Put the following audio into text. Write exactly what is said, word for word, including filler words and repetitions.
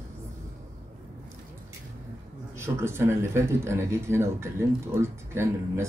شكر السنة اللي فاتت أنا جيت هنا واتكلمت، قلت كان الناس.